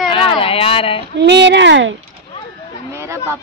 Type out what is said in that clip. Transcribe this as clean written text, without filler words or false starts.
आ रहा है, आ रहा है। मेरा है। मेरा पापा।